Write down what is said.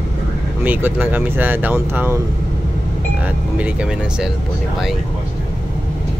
Umikot lang kami sa downtown at bumili kami ng cellphone ni Pai.